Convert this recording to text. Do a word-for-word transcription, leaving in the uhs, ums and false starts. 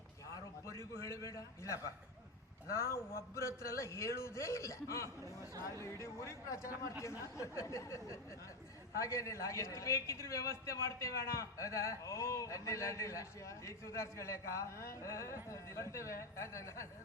ಯಾರೊಬ್ಬರಿಗೂ ಹೇಳಬೇಡ. ಇಲ್ಲಪ್ಪ, ನಾವು ಒಬ್ಬರ ಹತ್ರ ಎಲ್ಲ ಹೇಳುವುದೇ ಇಲ್ಲ. ಸಾಯಿಲ ಇಡೀ ಊರಿಗೆ ಪ್ರಚಾರ ಮಾಡ್ತೀನ. ಹಾಗೇನಿಲ್ಲ, ಹಾಗೇನಿಲ್ಲ. ಎಷ್ಟು ಬೇಕಿದ್ರು ವ್ಯವಸ್ಥೆ ಮಾಡ್ತೇವೆ ಅಣ್ಣ. ಹೌದಾ? ಓ. ಅಡ್ಡಿಲ್ಲ ಅಡ್ಡಿಲ್ಲ, ಈಗ ಸುಧಾರಿಸ್ಕೊಳ್ಳಕ. ಬರ್ತೇವೆ.